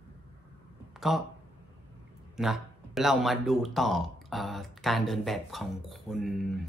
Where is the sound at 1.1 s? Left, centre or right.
Centre.